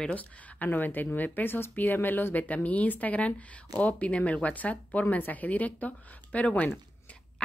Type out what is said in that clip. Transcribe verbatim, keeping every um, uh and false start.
A noventa y nueve pesos. Pídemelos, vete a mi Instagram o pídeme el WhatsApp por mensaje directo. Pero bueno,